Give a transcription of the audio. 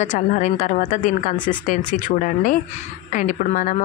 చల్లారిన తర్వాత దీని కన్సిస్టెన్సీ చూడండి. అండ్ ఇప్పుడు మనము